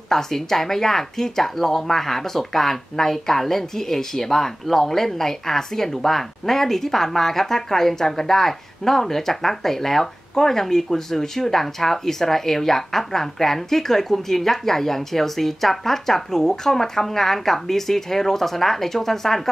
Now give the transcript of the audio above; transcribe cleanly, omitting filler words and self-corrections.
ตัดสินใจไม่ยากที่จะลองมาหาประสบการณ์ในการเล่นที่เอเชียบ้าง ลองเล่นในอาเซียนดูบ้าง ในอดีตที่ผ่านมาครับถ้าใครยังจำกันได้ นอกเหนือจากนักเตะแล้ว ก็ยังมีกุนซือชื่อดังชาวอิสราเอลอย่างอับรามแกรนท์ที่เคยคุมทีมยักษ์ใหญ่อย่างเชลซีจับพลัดจับผลูเข้ามาทำงานกับ BC เทโรศาสนะในช่วงสั้นๆก็